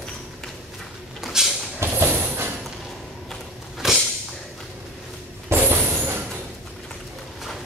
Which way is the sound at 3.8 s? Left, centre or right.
Centre.